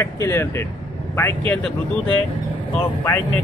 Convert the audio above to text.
के related. Bike के अंदर ब्लूटूथ है और बाइक में।